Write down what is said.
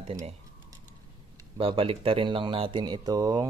Natin eh. Babaliktarin lang natin itong